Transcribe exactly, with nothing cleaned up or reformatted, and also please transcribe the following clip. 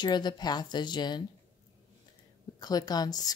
Of the pathogen. We click on